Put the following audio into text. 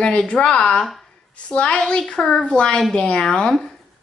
We're going to draw slightly curved line down.